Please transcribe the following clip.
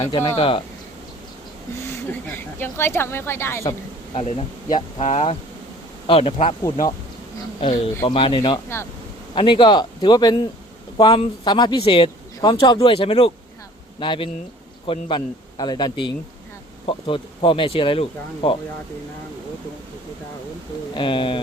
ลังจากนั้นก็ ยังค่อยจำไม่ค่อยได้เลยนะ อะไรนะยะถา เออเนี่ยพระพูดเนาะ เออประมาณนี้เนาะ ครับ อันนี้ก็ถือว่าเป็นความสามารถพิเศษความชอบด้วยใช่ไหมลูก ครับ นายเป็นคนบันอะไรดันติง ครับ พ่อโทษพ่อแม่ชื่ออะไรลูกพ่อ ยาตินางโหตุสุขิตาโหนตุ เออ